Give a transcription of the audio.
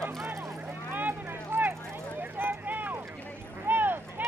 Arm and report. Third round. Go.